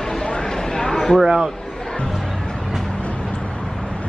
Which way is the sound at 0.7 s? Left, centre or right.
Centre.